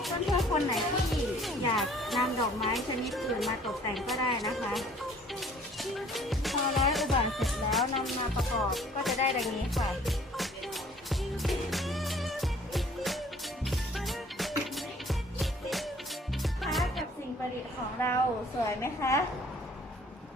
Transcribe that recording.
เพื่อนๆคนไหนที่อยากนำดอกไม้ชนิดอื่นมาตกแต่งก็ได้นะคะ พอร้อยอุบะเสร็จแล้วนำมาประกอบก็จะได้ดังนี้ค่ะ กับสิ่งประดิษฐ์ของเราสวยไหมคะ?